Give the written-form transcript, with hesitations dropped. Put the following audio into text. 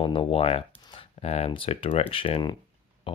On the wire. So direction.